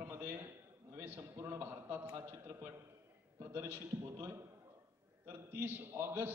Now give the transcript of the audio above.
मध्ये नव्हे, संपूर्ण भारतात हा चित्रपट प्रदर्शित होतोय. तर 30 ऑगस्ट.